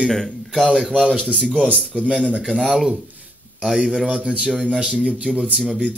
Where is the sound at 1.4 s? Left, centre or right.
Right.